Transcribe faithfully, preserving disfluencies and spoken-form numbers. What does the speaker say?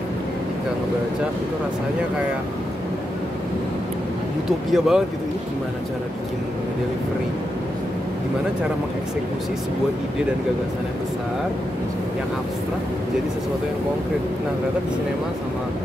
Ketika ngebaca itu rasanya kayak utopia banget gitu. Ini gimana cara bikin delivery, gimana cara mengeksekusi sebuah ide dan gagasan yang besar, yang abstrak, jadi sesuatu yang konkret. Nah, ternyata Visinema sama.